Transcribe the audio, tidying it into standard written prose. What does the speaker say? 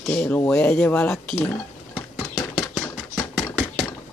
Lo voy a llevar aquí.